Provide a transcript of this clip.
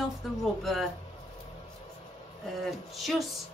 Off the rubber just